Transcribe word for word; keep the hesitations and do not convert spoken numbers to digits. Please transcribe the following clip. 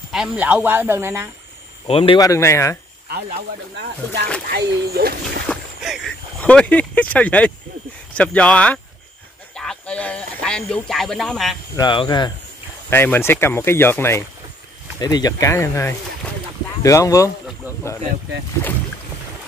Em lội qua cái đường này nè. Ủa em đi qua đường này hả? Ờ lội qua đường đó, đi ra tại Vũ. Ui, sao vậy? Sụp giò hả? Chặt, tại anh Vũ chạy bên đó mà. Rồi ok. Đây mình sẽ cầm một cái vợt này để đi giật cá nha anh hai. Được không Vương? Được được, ok ok.